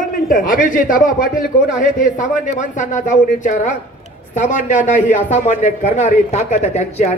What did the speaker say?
मिनिटं. अभिजित आबा पाटील कोण आहेत हे सामान्य माणसांना जाऊन विचारा. सामान्यांनाही असामान्य करणारी ताकद त्यांची.